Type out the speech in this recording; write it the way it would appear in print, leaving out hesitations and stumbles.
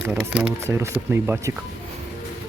Зараз на оцей розсипний батік.